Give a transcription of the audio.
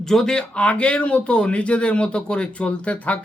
যদি আগের মতো নিজেদের মতো করে চলতে থাকে।